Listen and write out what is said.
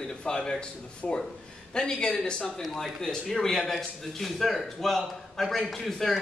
To 5x to the fourth. Then you get into something like this. Here we have x to the 2/3. Well, I bring 2/3.